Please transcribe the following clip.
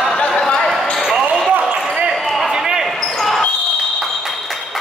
好波，前面，前面。